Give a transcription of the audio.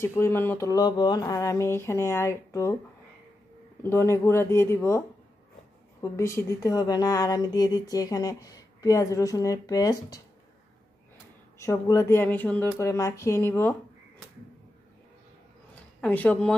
পরিমাণ মতো লবণ, আর আমি এখানে আর একটু ধনে গুঁড়া দিয়ে দিব, খুব বেশি দিতে হবে না। আর আমি দিয়ে দিচ্ছি এখানে পেঁয়াজ রসুনের পেস্ট। সবগুলো দিয়ে আমি সুন্দর করে মাখিয়ে নিব। আমি সব।